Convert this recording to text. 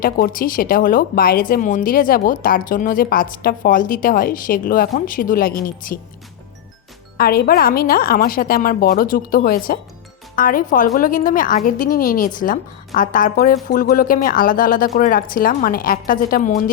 করছি সেটা হলো বাইরে যে মন্দিরে যাব তার জন্য যে 5টা ফল দিতে হয় সেগুলো এখন সিঁদুর লাগিয়ে নিচ্ছি। আর এবার আমি না, আমার সাথে আমার বড় যুক্ত হয়েছে। আর এই ফলগুলো কিন্তু আমি আগের দিনই নিয়ে নিয়েছিলাম। আর তারপরে ফুলগুলোকে আমি আলাদা আলাদা করে রাখছিলাম, মানে একটা যেটা মন্দির।